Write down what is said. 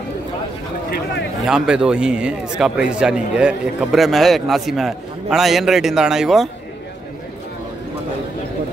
यहाँ पे दो ही, इसका प्राइस जानेंगे। एक कब्रे में है, एक नासी में है। ಅಣ್ಣ, ಏನು ರೇಟಿಂದ ಅಣ್ಣ ಇವು?